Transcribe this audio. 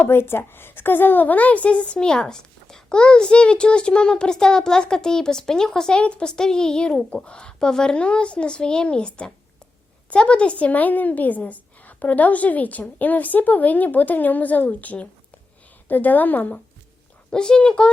Подобається, сказала вона, і всі засміялися. Коли Лусія відчула, що мама перестала плескати їй по спині, Хосе відпустив її руку, повернулась на своє місце. Це буде сімейним бізнес, продовжив вітчим, і ми всі повинні бути в ньому залучені, додала мама. Лусія ніколи